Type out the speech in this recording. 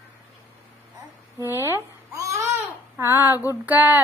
A good girl.